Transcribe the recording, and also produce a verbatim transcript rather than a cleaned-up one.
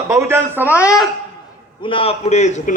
बहुजन समाज पुन्हा पुढे झुकणार.